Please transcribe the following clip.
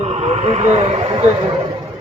Leakage.